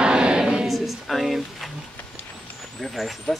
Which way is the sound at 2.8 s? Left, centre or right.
Centre.